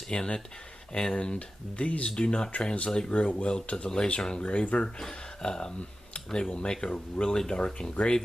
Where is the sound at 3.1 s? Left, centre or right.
Left.